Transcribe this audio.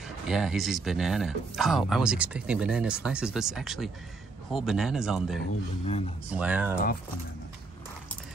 Yeah, here's his banana. Oh, I was expecting banana slices, but it's actually whole bananas on there. Whole bananas. Wow. Half bananas.